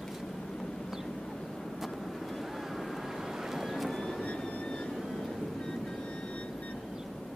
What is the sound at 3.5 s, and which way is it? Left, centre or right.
Vehicle, centre.